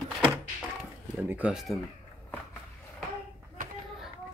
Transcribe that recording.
Let me custom.